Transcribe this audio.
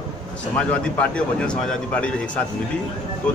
Samajwadi party और Bahujan Samajwadi party एक साथ मिली तो।